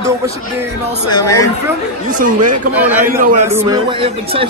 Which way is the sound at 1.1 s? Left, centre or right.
Centre.